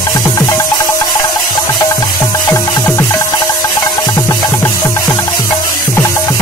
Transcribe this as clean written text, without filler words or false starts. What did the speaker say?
(no speech)